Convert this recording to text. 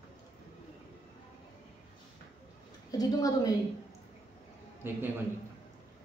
ये जीतूंगा तो मैं ही। देखते हैं कौन जीतता।